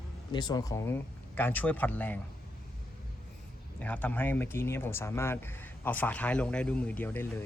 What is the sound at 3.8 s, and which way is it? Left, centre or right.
Speech, centre.